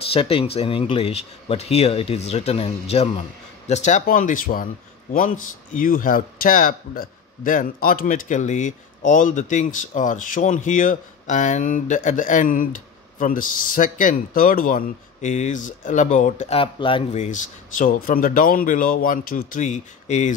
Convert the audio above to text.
Settings in English, but here it is written in German. Just tap on this one. Once you have tapped, then automatically all the things are shown here, and at the end from the third one is about app language. So from the down below 1, 2, 3 is